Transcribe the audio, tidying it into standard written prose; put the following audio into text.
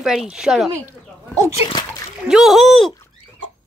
Freddy, shut up. Oh, gee. Yoo-hoo!